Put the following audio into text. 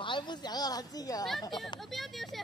我还不想要他进啊！不要丢，不要丢。